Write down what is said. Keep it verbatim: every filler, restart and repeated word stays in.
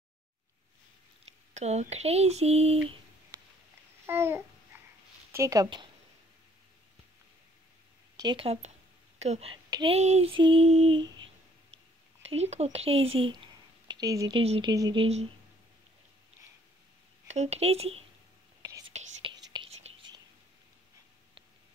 Go crazy. Jacob. Jacob. Go crazy. Can you go crazy? Crazy, crazy, crazy, crazy. Go crazy. Crazy, crazy, crazy, crazy, crazy.